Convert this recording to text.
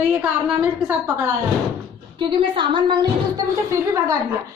ये कारनामे के साथ पकड़ाया, क्योंकि मैं सामान मांगने गई तो उसने मुझे फिर भी भगा दिया।